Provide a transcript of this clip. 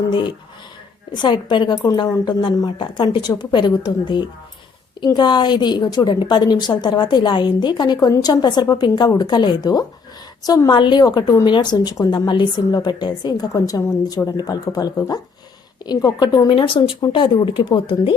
Site పెరగకుండా ఉంటుందన్నమాట, కంటి చూపు పెరుగుతుంది. ఇంకా ఇది చూడండి 10 నిమిషాల తర్వాత ఇలా అయింది. కానీ కొంచెం పెసరపప్పు ఇంకా ఉడకలేదు. సో మళ్ళీ ఒక 2 మినిట్స్ ఉంచుకుందాం. మళ్ళీ సిమ్లో పెట్టేసి ఇంకా కొంచెం ఉంది చూడండి పలుకు పలుకుగా. ఇంకొక 2 మినిట్స్ ఉంచుకుంటే అది ఉడికిపోతుంది.